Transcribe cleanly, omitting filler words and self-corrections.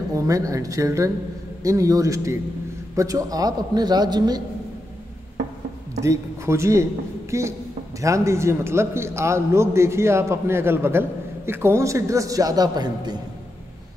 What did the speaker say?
Women and children in your state. बच्चों, आप अपने राज्य में खोजिए कि ध्यान दीजिए, मतलब कि लोग देखिए आप अपने अगल बगल कि कौन से ड्रेस ज़्यादा पहनते हैं।